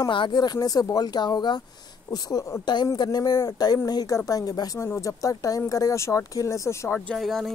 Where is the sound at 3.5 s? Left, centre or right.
Left.